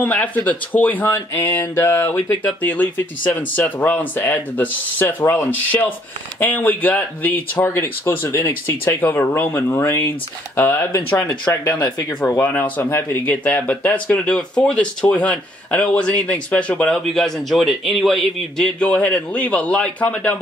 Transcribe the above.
After the toy hunt, and we picked up the Elite 57 Seth Rollins to add to the Seth Rollins shelf, and we got the Target exclusive NXT TakeOver Roman Reigns. I've been trying to track down that figure for a while now, so I'm happy to get that, but that's going to do it for this toy hunt. I know it wasn't anything special, but I hope you guys enjoyed it anyway. If you did, go ahead and leave a like, comment down